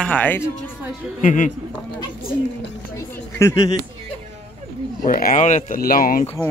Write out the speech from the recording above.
Hide. We're out at the Longhorn.